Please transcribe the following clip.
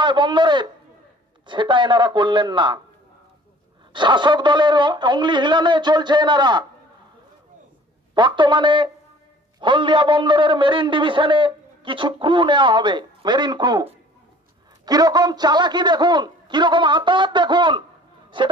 বন্দরের, সেটা এনারা করলেন না। শাসক দলের অঙ্গলি হিলানে চলছে এনারা। বর্তমানে হলদিয়া বন্দরের মেরিন ডিভিশনে কিছু ক্রু নেওয়া হবে, মেরিন ক্রু। কিরকম চালাকি দেখুন, কিরকম আতাত দেখুন। সেটা।